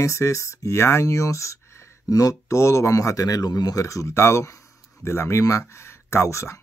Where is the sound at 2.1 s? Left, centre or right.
Left.